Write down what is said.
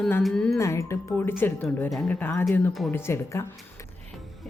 നന്നായിട്ട് പൊടിച്ചെടുത്തുകൊണ്ട് വരാം കേട്ടോ. ആദ്യം ഒന്ന് പൊടിച്ചെടുക്കാം.